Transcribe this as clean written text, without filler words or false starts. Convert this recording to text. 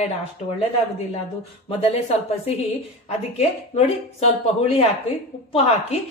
ಅಷ್ಟು ಒಳ್ಳೇದಾಗುದಿಲ್ಲ, ಅದು ಮೊದಲೇ ಸ್ವಲ್ಪ ಸಿಹಿ. ಅದಕ್ಕೆ ನೋಡಿ ಸ್ವಲ್ಪ ಹುಳಿ ಹಾಕಿ ಉಪ್ಪು ಹಾಕಿ.